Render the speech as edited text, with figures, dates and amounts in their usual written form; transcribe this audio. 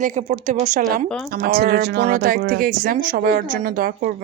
ছেলেকে পড়তে বসালাম। আমার ছেলের জন্য 15 তারিখ থেকে এক্সাম, সবাই ওর জন্য দোয়া করবে।